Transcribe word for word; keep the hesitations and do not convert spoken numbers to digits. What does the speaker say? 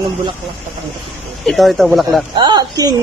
Ng bulaklak tatanggapin ko. Ito, ito, bulaklak. Ah, King!